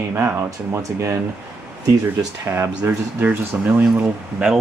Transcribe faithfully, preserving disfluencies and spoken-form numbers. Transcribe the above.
Out, and once again, these are just tabs. There's just, there's just a million little metal